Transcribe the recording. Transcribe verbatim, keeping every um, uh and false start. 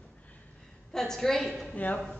That's great. Yep.